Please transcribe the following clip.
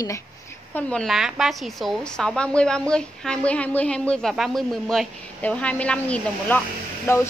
Này. Phân bón lá 3 chỉ số 6 30 30, 20 20 20 và 30 10 10 đều 25.000 đồng một lọ. Đầu.